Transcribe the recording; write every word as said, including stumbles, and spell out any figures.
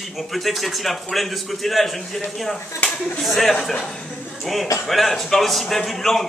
Bon, peut-être y a-t-il un problème de ce côté-là, je ne dirai rien. Certes. Bon, voilà, tu parles aussi d'abus de langue.